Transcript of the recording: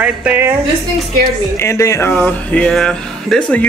Right there. This thing scared me. And then, oh yeah, this one.